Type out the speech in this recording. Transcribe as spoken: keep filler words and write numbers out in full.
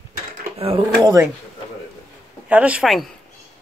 Een rodding. Ja, dat is fijn.